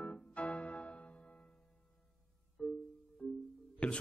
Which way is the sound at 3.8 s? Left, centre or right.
Centre.